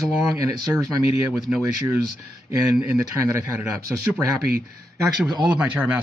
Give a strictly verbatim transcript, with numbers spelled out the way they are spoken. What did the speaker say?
Along, and it serves my media with no issues in, in the time that I've had it up. So super happy, actually, with all of my TerraMaster.